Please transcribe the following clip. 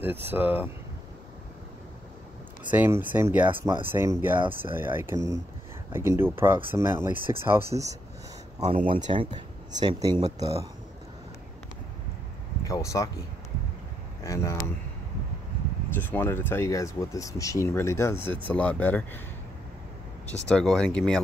It's same gas. I can do approximately 6 houses on one tank. Same thing with the Kawasaki. And just wanted to tell you guys what this machine really does. It's a lot better. Just go ahead and give me a